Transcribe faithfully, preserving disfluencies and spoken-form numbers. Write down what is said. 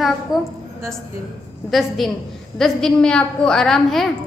आपको? दस दिन। दस दिन। दस दिन में आपको आराम है?